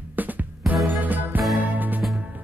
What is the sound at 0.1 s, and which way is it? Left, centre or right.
Music, right.